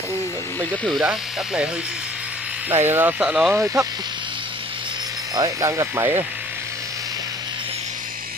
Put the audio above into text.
Mình cứ thử đã, cắt này hơi này nó sợ nó hơi thấp. Đấy, đang gật máy này.